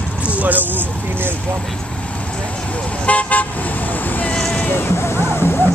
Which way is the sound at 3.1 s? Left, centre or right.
Left.